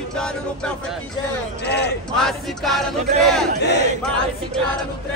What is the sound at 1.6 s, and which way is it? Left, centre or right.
Speech, left.